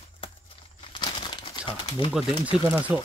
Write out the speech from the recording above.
자, 뭔가 냄새가 나서.